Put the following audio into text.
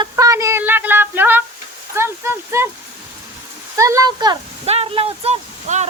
पाणी यायला लागलं आपलं हो. चल चल चल चल लवकर दार लाव, चल. वार.